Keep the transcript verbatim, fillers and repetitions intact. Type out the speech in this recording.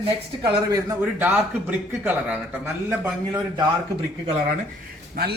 Next colour വരുന്ന ഒരു dark brick കളറാണ് കേട്ടോ. നല്ല ഭംഗിയുള്ള ഒരു ഡാർക്ക് ബ്രിക്ക് കളറാണ്. നല്ല.